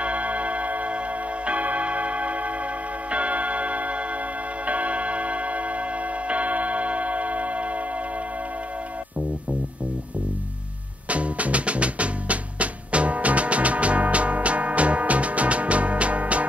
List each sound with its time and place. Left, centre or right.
0.0 s tick-tock: right
11.1 s music: right